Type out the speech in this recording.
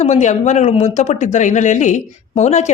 ಮಂದಿ ಅಭಿಮಾನಿಗಳು ಮೃತಪಟ್ಟಿದ್ದರ ಹಿನ್ನೆಲೆಯಲ್ಲಿ ಮೌನಾಚರಣೆ.